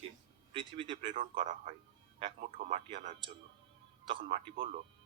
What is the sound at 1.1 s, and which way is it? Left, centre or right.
A man's voice, right.